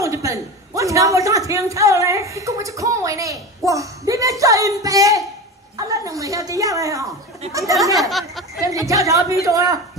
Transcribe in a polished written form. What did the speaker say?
一遍，我听无啥清楚咧。你讲话足苦话呢。我，你欲做𪜶爸，啊，咱两个兄弟仔的吼，对不对？是毋是悄悄比做啊？